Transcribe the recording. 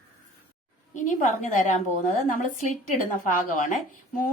ഇനി പറഞ്ഞു തരാൻ പോകുന്നത് നമ്മൾ സ്ലിറ്റ് ഇടുന്ന ഭാഗമാണ്.